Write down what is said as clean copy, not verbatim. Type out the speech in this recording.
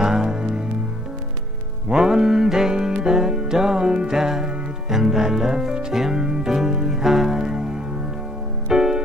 One day that dog died, and I left him behind.